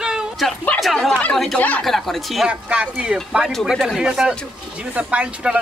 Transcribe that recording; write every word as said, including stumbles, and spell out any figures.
चल चल कहि के ओना केला करै छी। काकी पानी बैठू, बैठू। त जीव से पानी छुटल।